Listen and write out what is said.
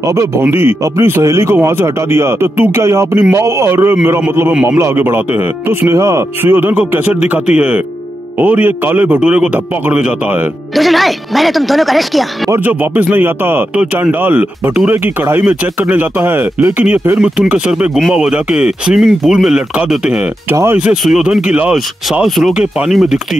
अबे भौंदी, अपनी सहेली को वहाँ से हटा दिया तो तू क्या यहाँ अपनी माँ, अरे मेरा मतलब है मामला आगे बढ़ाते हैं। तो स्नेहा सुयोधन को कैसेट दिखाती है और ये काले भटूरे को धप्पा कर दे जाता है। दुर्जन राय, मैंने तुम दोनों का अरेस्ट किया। और जब वापस नहीं आता तो चांडाल भटूरे की कढ़ाई में चेक करने जाता है, लेकिन ये फिर मिथुन के सर पे गुम्मा बजा के स्विमिंग पूल में लटका देते हैं, जहाँ इसे सुयोधन की लाश सांस रोके पानी में दिखती।